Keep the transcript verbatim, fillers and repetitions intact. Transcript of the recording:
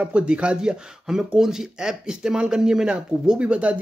आपको दिखा दिया, हमें कौन सी ऐप इस्तेमाल करनी है मैंने आपको वो भी बता दिया।